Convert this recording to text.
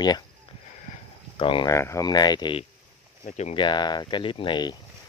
Nha. Còn hôm nay thì nói chung ra cái clip này.